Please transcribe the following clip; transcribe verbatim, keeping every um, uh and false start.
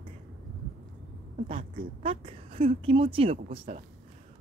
パクパク。気持ちいいの、ここしたら。